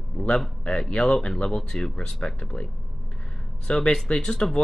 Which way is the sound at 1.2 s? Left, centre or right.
Left.